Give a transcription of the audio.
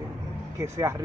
Que se